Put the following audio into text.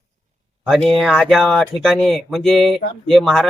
आणि आज या ठिकाणी म्हणजे जे महाराष्ट्र.